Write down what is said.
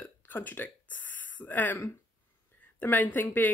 Contradicts. The main thing being